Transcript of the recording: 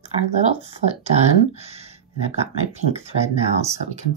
Our little foot done. And I've got my pink thread now so we can